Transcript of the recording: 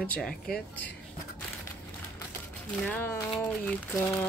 Jacket. Now you got.